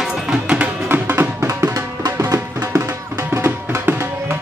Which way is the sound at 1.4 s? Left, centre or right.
Right.